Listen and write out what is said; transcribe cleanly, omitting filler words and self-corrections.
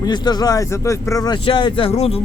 Уничтожається, тобто превращається ґрунт в